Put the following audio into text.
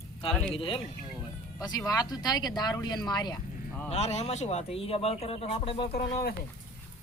કાલે કીધું એમ ને? પછી વાતું થાય કે દારૂડિયાને માર્યા. ના રે, એમાં શું વાત? ઈ બળ કરે તો આપણે બળ કરવાનું આવે છે.